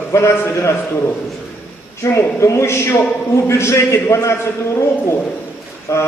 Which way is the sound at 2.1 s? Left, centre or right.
Left.